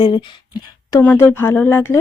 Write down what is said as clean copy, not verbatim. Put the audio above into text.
তোমাদের ভালো লাগলে।